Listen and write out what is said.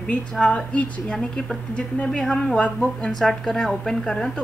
Each यानी कि जितने भी हम वर्कबुक इंसर्ट कर रहे हैं, ओपन कर रहे हैं, तो।